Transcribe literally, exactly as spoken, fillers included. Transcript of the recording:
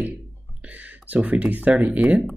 So if we do thirty-eight.